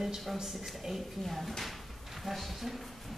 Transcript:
From 6 to 8 p.m. Masterson?